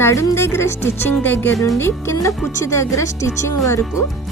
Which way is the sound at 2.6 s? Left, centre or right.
Left.